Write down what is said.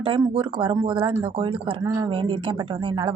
Time ஊருக்கு வரும்போதெல்லாம் இந்த கோயிலுக்கு வரணும்னு வேண்டியிருக்கேன். பட் வந்து என்னால்.